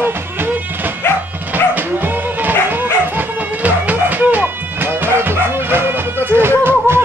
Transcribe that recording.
Agarra tu chulo.